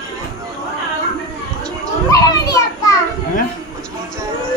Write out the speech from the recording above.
ഏ?